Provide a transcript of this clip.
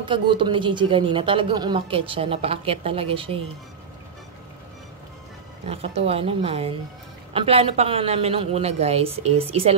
Pagkagutom ni Chichi kanina, talagang umakyat siya. Napaakyat talaga siya eh. Nakakatuwa naman. Ang plano pa nga namin nung una, guys, is isa